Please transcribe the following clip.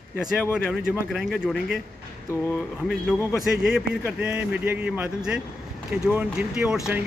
जैसे वो रेवेन्यू जमा कराएंगे, जोड़ेंगे। तो हम लोगों को से यही अपील करते हैं मीडिया के माध्यम से कि जो जिनकी आउटस्टैंडिंग।